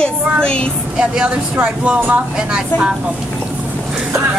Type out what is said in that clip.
Please. At the other store, I'd blow them up and I'd pop them.